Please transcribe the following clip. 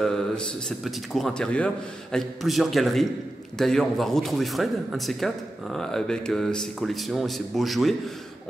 Cette petite cour intérieure avec plusieurs galeries. D'ailleurs, on va retrouver Fred, un de ces quatre, hein, avec ses collections et ses beaux jouets.